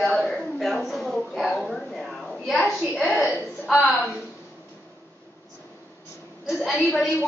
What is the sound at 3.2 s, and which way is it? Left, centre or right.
Speech, centre.